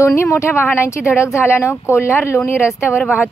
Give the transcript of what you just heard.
दोन्ही मोठ्या वाहनांची धडक झाल्यानं कोल्हार लोणी रस्त्यावर वाहतूक.